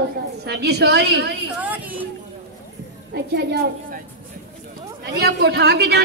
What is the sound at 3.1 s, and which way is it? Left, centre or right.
Speech, right.